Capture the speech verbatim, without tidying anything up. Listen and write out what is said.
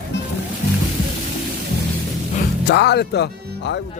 잘했다. 아이고.